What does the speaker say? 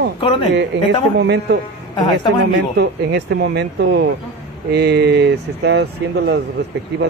Coronel, en este momento se está haciendo las respectivas.